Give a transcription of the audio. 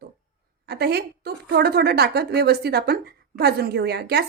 आता हे तूप थोडं थोडं टाकत व्यवस्थित आपण भाजून घेऊया. गॅस.